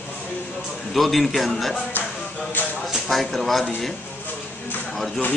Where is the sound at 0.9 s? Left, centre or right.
Centre.